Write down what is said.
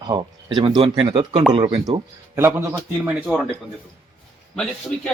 हो, त्याच्यामध्ये दोन फॅन येतात, कंट्रोलर पण येतो. त्याला आपण जवळपास 3 महिन्याची वॉरंटी पण देतो. म्हणजे तुम्ही.